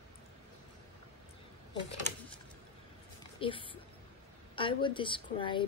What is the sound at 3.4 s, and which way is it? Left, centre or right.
A woman's voice, centre.